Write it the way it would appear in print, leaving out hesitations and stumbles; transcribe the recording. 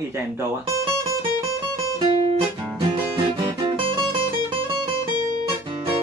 Guitar intro á.